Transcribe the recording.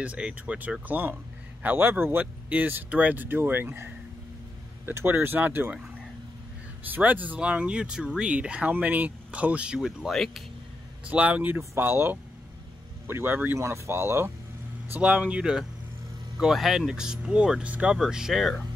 Is a Twttr clone. However, what is Threads doing that Twitter is not doing? Threads is allowing you to read how many posts you would like. It's allowing you to follow whatever you want to follow. It's allowing you to go ahead and explore, discover, share.